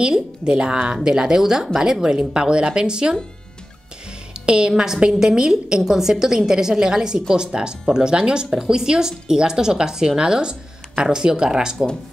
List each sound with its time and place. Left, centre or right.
0.0 s a woman's voice: right
4.5 s a woman's voice: right